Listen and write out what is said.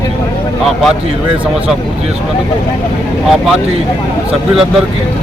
ఆ పార్టీ 25 సంవత్సరాలు పూర్తి చేసుకున్నందుకు ఆ పార్టీ సభ్యులందరికీ.